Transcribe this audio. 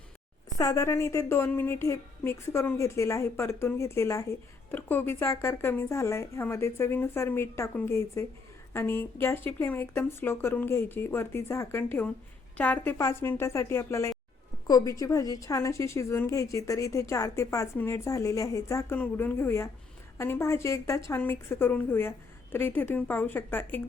साधारण इथे 2 मिनिट हे मिक्स करून घेतलेलं आहे, परतून घेतलेलं आहे. तर कोबीचा आकार कमी झाला आहे. ह्यामध्ये चवीनुसार मीठ टाकून घ्यायचे आणि गॅसची फ्लेम एकदम स्लो करून घ्यायची. वरती झाकण ठेवून 4 ते 5 मिनिटासाठी आपल्याला कोबीची भाजी छान अशी शिजवून घ्यायची. तर इथे 4 ते 5 मिनिट झालेले आहे. झाकण उघडून घेऊया आणि भाजी एकदा छान मिक्स करून घेऊया. तर इथे तुम्ही पाहू शकता.